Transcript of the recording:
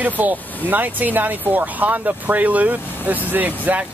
Beautiful 1994 Honda Prelude. This is the exact